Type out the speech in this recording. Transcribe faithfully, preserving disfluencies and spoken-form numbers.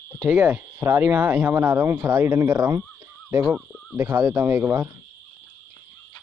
तो ठीक है, फरारी मैं यहाँ यहाँ बना रहा हूँ, फरारी डन कर रहा हूँ। देखो दिखा देता हूँ एक बार।